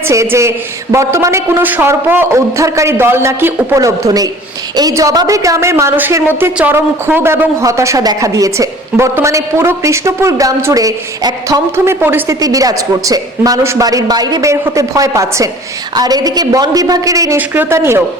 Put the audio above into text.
যে বর্তমানে কোনো সর্প উদ্ধারকারী দল নাকি উপলব্ধ নেই। এই জবাবে গ্রামের মানুষের মধ্যে চরম ক্ষোভ এবং হতাশা দেখা দিয়েছে। বর্তমানে পুরো কৃষ্ণপুর গ্রাম জুড়ে এক থমথমে পরিস্থিতি বিরাজ করছে। মানুষ বাড়ির বাইরে বের হতে ভয় পাচ্ছেন। আর এদিকে বন বিভাগের এই নিষ্ক্রিয়তা নিয়েও